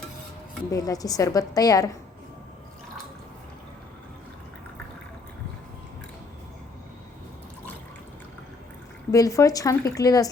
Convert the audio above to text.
बेलाचे सरबत तयार. बेलफळ छान पिकलेलं.